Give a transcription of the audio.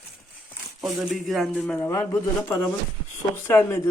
Orada bilgilendirmeler var. Burada da paramın sosyal medya.